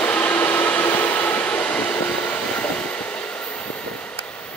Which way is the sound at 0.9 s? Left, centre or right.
Left.